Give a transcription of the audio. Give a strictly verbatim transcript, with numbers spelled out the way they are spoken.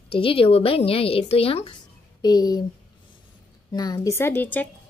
Jadi jawabannya yaitu yang B. Nah, bisa dicek.